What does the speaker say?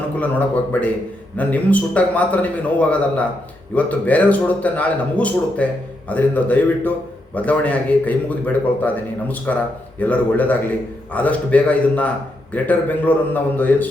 ಅನುಕೂಲ ನೋಡೋಕೆ ಹೋಗಬೇಡಿ. ನಾನು ನಿಮ್ಮ ಸುಟ್ಟಾಗ ಮಾತ್ರ ನಿಮಗೆ ನೋವಾಗೋದಲ್ಲ, ಇವತ್ತು ಬೇರೆಯವ್ರು ಸುಡುತ್ತೆ, ನಾಳೆ ನಮಗೂ ಸುಡುತ್ತೆ. ಅದರಿಂದ ದಯವಿಟ್ಟು ಬದಲಾವಣೆಯಾಗಿ ಕೈ ಮುಗಿದು ಬೇಡಿಕೊಳ್ತಾ ಇದ್ದೀನಿ. ನಮಸ್ಕಾರ, ಎಲ್ಲರಿಗೂ ಒಳ್ಳೆಯದಾಗಲಿ. ಆದಷ್ಟು ಬೇಗ ಇದನ್ನು ಗ್ರೇಟರ್ ಬೆಂಗಳೂರನ್ನ ಒಂದು ಏನು.